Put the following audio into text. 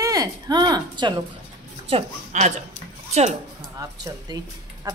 हाँ चलो चलो आ जाओ, चलो। हाँ आप चलते हैं। अब।